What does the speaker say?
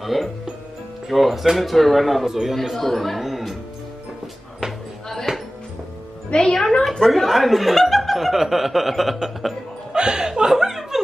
A ver. Yo, send it to her right now. Zoe underscore Ramon. A ver. Man, you don't know what to Bro, you're lying to me. Why would you